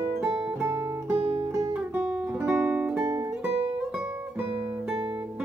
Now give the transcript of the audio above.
(no speech)